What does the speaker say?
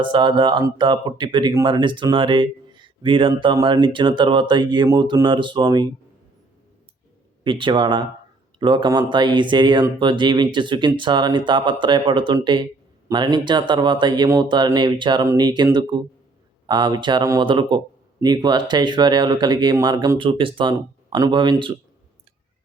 సాదా అంతా పుట్టి పెరిగి మరణిస్తున్నారే, వీరంతా మరణించిన తర్వాత ఏమవుతున్నారు స్వామి? పిచ్చివాడా, లోకమంతా ఈ శరీరంతో జీవించి సుఖించాలని తాపత్రయపడుతుంటే మరణించిన తర్వాత ఏమవుతారనే విచారం నీకెందుకు? ఆ విచారం వదులుకో. నీకు అష్టైశ్వర్యాలు కలిగే మార్గం చూపిస్తాను, అనుభవించు.